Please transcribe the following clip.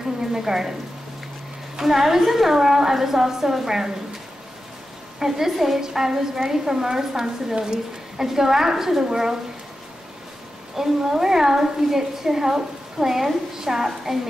In the garden. When I was in Lower L, I was also a brownie. At this age, I was ready for more responsibilities and to go out into the world. In Lower L, you get to help plan, shop, and